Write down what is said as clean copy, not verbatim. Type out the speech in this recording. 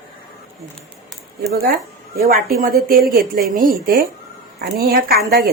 हे बघा, हे वाटीमध्ये तेल घेतलंय मी इथे आणि ह्या कांदा घेतला.